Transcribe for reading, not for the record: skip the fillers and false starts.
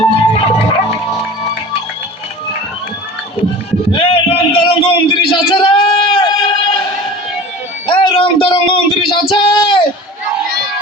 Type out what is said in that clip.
এই রং তরঙ্গ 29 আছে রে, এই রং তরঙ্গ 29 আছে।